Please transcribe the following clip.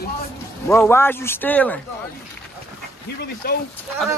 Bro, why is you stealing? He really stole?